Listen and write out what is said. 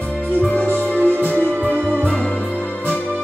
愛しい人。